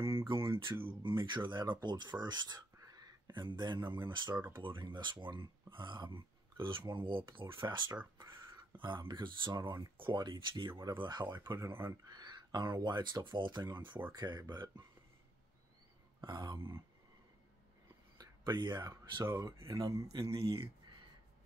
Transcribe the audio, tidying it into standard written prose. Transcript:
I'm going to make sure that uploads first, and then I'm going to start uploading this one, because this one will upload faster, because it's not on Quad HD or whatever the hell I put it on. I don't know why it's defaulting on 4K, but yeah, so, and I'm in the